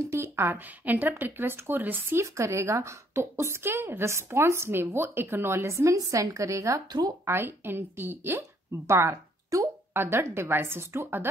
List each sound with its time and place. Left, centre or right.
0.1 s a woman's voice: right
2.3 s a woman's voice: right
6.9 s speech: right
7.2 s a woman's voice: right
9.5 s a sound: right
9.9 s a woman's voice: right